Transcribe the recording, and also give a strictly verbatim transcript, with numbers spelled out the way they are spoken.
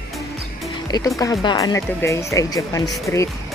Itong kahabaan na to guys ay Japan Street.